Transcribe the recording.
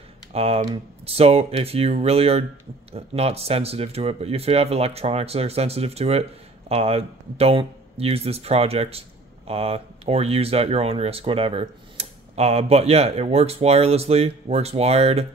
So if you really are not sensitive to it, but if you have electronics that are sensitive to it, don't use this project, or use it at your own risk, whatever. But yeah, it works wirelessly, works wired.